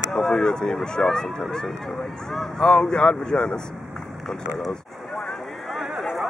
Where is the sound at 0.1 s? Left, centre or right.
Centre.